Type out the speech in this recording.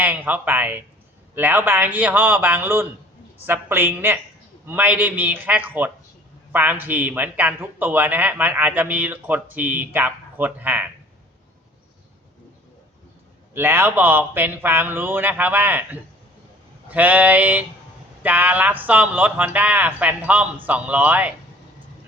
งเขาไป แล้วบางยี่ห้อบางรุ่นสปริงเนี่ยไม่ได้มีแค่ขด ความถี่เหมือนกันทุกตัวนะฮะ มันอาจจะมีขดถี่กับขดห่าง แล้วบอกเป็นความรู้นะคะว่า เคย จะรับซ่อมรถ Honda Phantom 200